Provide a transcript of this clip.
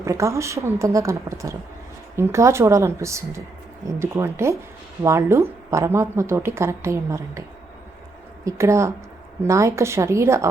ప్రకాశవంతంగా కనపడతారు. ఇంకా చూడాలనిపిస్తుంది. ఎందుకు అంటే వాళ్ళు పరమాత్మతోటి కనెక్ట్ అయి ఉన్నారండి. ఇక్కడ నా యొక్క శరీర